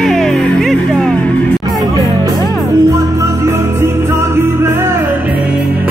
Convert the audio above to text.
Good dog. Yeah. What does your TikTok even mean?